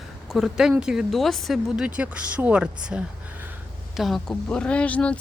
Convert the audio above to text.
Коротенькі відоси будуть як шорти. Так, обережно.